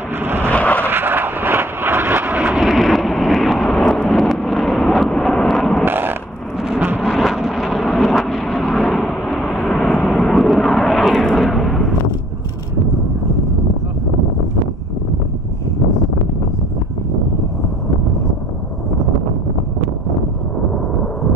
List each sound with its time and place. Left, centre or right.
0.2 s vehicle: right
0.5 s vehicle: left
0.8 s vehicle: right
2.5 s vehicle: centre
5.9 s a sound: right
7.0 s vehicle: centre